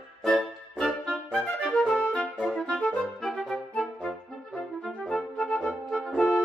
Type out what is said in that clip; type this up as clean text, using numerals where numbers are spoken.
(no speech)